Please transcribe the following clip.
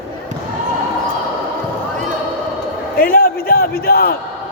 Ela bir daha, bir daha.